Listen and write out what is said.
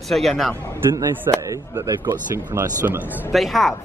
Say again now. Didn't they say that they've got synchronized swimmers? They have.